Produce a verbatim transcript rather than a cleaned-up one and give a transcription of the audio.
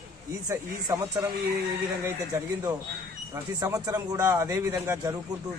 ఈ స- ఈ సంవత్సరం ఏ ఏ విధంగా అయితే జరిగిందో ప్రతి సంవత్సరం కూడా అదే విధంగా జరుగుకుంటూ.